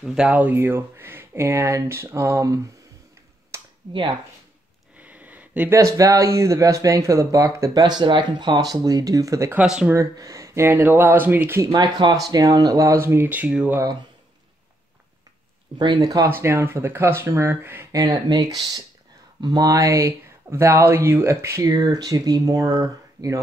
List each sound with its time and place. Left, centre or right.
0.0 s speech: centre
0.3 s speech: centre; by 2.7 s right
4.9 s a sound: centre
5.7 s speech: right
7.7 s speech: right
9.6 s speech: centre
9.9 s speech: right
11.6 s speech: right; by 13.7 s centre
16.0 s speech: right
16.3 s speech: right
17.9 s speech: right
20.0 s speech: right
21.7 s speech: right